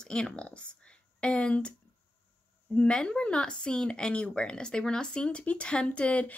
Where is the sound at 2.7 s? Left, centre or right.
Centre.